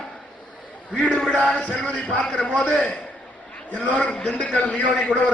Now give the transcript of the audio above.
வீடு வீடாக செல்வதை பார்க்கிற போது எல்லோரும் திண்டுக்கல் லியோனி கூட ஒரு